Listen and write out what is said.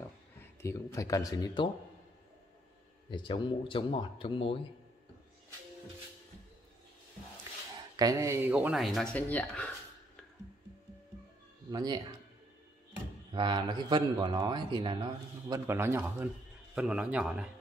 Thì cũng phải cần xử lý tốt để chống mũ, chống mọt, chống mối. Cái này, gỗ này nó sẽ nhẹ, nó nhẹ và nó cái vân của nó ấy thì là nó vân của nó nhỏ hơn, vân của nó nhỏ này.